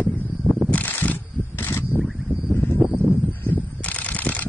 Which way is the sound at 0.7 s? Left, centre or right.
Left.